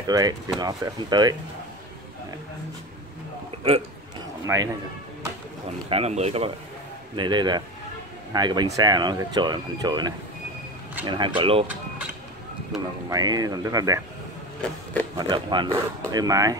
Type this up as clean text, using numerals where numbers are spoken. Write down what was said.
Chỗ đấy thì nó sẽ không tới. Máy này còn khá là mới các bạn ạ. Đây là hai cái bánh xe nó cái chổi, phần chổi này, nên là hai quả lô. Luôn là máy còn rất là đẹp, hoạt động hoàn êm ái.